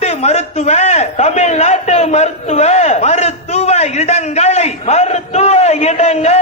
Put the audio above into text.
மருத்துவ தமிழ்நாட்டு மருத்துவ மருத்துவ இடங்களை மருத்துவ இடங்கள்.